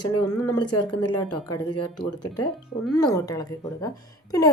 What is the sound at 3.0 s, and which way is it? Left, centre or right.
Speech, centre.